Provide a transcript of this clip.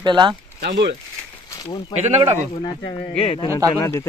पेला. तांबूळ. ह्याच्यात नको टाकू. घे ते नंतर ना देते.